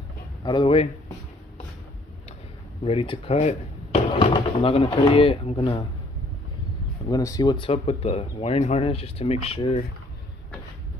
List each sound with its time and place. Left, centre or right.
0.4 s speech: centre
2.8 s speech: left
7.1 s speech: centre